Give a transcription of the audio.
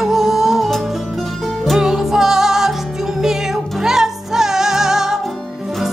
Levaste o meu coração.